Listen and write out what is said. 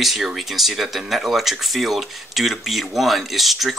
Here we can see that the net electric field due to bead 1 is strictly